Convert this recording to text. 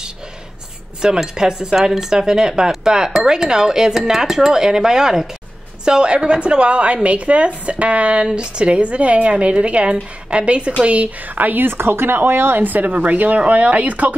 So much pesticide and stuff in it, but oregano is a natural antibiotic. So every once in a while I make this, and today is the day I made it again. And basically I use coconut oil instead of a regular oil. I use coconut